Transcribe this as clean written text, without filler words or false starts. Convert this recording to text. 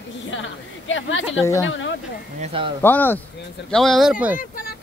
Qué fácil lo ponemos nosotros. Vámonos. Ya voy a ver, pues.